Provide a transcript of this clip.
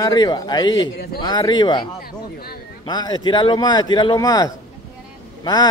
Arriba, ahí, más arriba. Más, estirarlo más, estirarlo más. Más.